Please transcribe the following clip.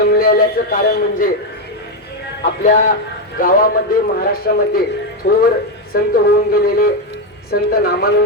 जमलेल्याचं कारण म्हणजे आपल्या गावामध्ये, महाराष्ट्रामध्ये थोर संत होऊन गेलेले संत नामानंद.